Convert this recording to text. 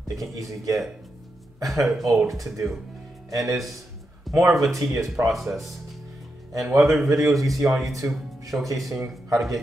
They can easily get old to do, and it's more of a tedious process. And what other videos you see on YouTube showcasing how to get